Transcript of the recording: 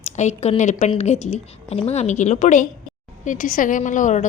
एक नेलपेंट घेतली आणि मग आम्ही गेलो पुढे. इथे सगळे मला ओरडत.